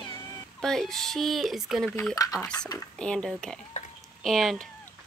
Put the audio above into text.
But she is gonna be awesome and okay. And